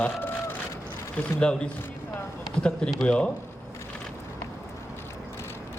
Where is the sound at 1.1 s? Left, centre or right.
Centre.